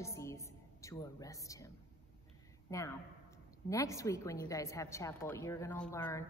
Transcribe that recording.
To arrest him. Now, next week when you guys have chapel, you're going to learn.